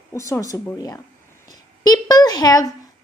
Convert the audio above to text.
ওচৰ চুবুৰীয়া। People have.